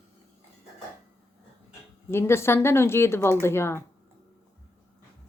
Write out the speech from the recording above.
Linda senden önce yedi vallahi ha.